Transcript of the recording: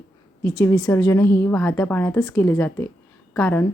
तिचे विसर्जनही वाहत्या पाण्यातच केले जाते, कारण.